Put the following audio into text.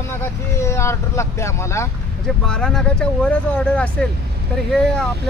नगाची order लागते आम्हाला. म्हणजे 12 नगाच्या वरच ऑर्डर असेल तर हे आपल्या.